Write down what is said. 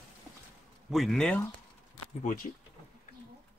뭐 있네요? 이게 뭐지?